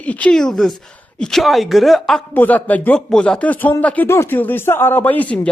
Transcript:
İki yıldız, iki aygırı, Akbozat ve Gökbozat'ı, sondaki dört yıldız ise arabayı simgeler.